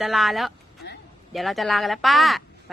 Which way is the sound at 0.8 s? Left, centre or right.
Left.